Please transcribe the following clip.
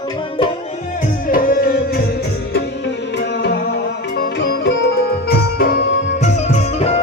મને સેવિયા.